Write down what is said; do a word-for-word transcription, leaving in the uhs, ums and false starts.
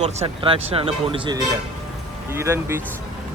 കുറച്ച് അട്രാക്ഷനാണ് പോണ്ടിച്ചേരിയിലെ ഈഡൻ ബീച്ച്.